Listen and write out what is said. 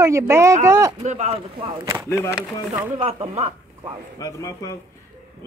Your bag up. Live out of the closet. Live out of the closet? No, live out the mop closet. Out the mop closet?